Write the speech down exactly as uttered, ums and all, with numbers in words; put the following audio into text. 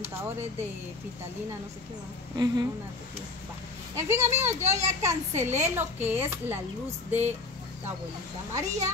Calentadores de Pitalina, no sé qué va. Uh-huh. Una va. En fin, amigos, yo ya cancelé lo que es la luz de la abuelita María.